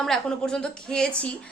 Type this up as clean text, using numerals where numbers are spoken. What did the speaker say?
আমরা এখনো পর্যন্ত খেয়েছি।